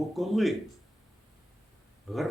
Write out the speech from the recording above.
Бо коли